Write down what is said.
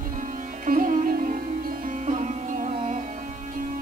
(no speech)